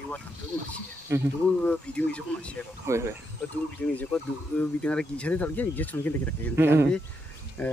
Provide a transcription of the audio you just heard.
Ua tantu ma·sia. Do·o biding ijoko ma·sia ro. Hoi, hoi. Do·o biding ijoko, do·o bidingara ge·sade dal·gen, ge·sa chongen dake dake.